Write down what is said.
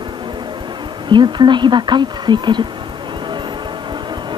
憂鬱な日ばかり続いてる。